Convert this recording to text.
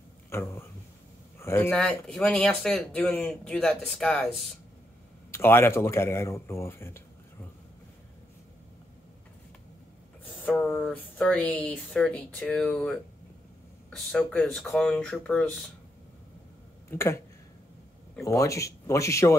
I don't know. And that when he has to do that disguise. Oh, I'd have to look at it. I don't know offhand. 30, 32, Ahsoka's clone troopers. Okay. Well, why don't you show